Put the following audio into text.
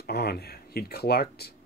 On. He'd collect.